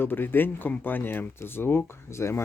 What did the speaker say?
Добрий день, компанія МТЗОК займається.